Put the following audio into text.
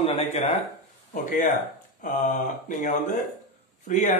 நினைக்கிறேன். ஓகேயா? நீங்கள் வந்து ஃப்ரீ.